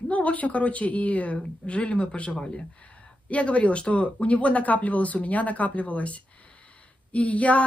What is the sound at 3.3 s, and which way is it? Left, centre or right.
Speech, left.